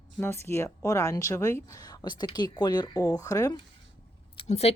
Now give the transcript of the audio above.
У нас є оранжевий, ось такий колір охри. Цей